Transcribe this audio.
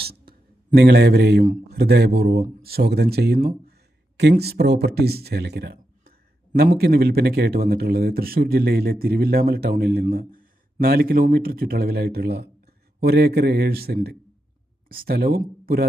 നിങ്ങളേവരെയും ഹൃദയപൂർവ്വം സ്വാഗതം ചെയ്യുന്നു. Kings properties Chelakkara. നമുക്കിന്ന് വിൽപ്പനയ്ക്കായിട്ട് വന്നിട്ടുള്ളത് തൃശ്ശൂർ ജില്ലയിലെ തിരുവില്വാമല ടൗണിൽ നിന്ന് 4 കിലോമീറ്റർ ചുറ്റളവിലായിട്ടുള്ള 1 ഏക്കർ 7 സെൻറ്റ് സ്ഥലവും.